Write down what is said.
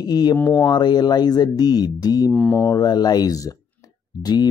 DEMORALIZE, demoralize.